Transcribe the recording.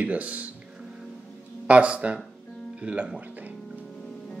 Hasta la muerte.